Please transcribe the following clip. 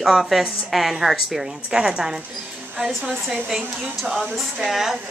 Office and her experience. Go ahead, Diamond. I just want to say thank you to all the staff.